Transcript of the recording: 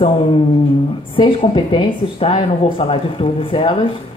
São 6 competências, tá? Eu não vou falar de todas elas.